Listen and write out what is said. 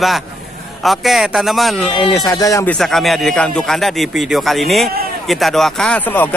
Oke teman-teman, ini saja yang bisa kami hadirkan untuk Anda di video kali ini. Kita doakan semoga.